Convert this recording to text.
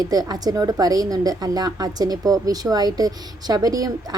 അച്ഛനോട് പറയുന്നുണ്ട്, അല്ല അച്ഛനിപ്പോൾ വിഷുവായിട്ട് ശബരിയും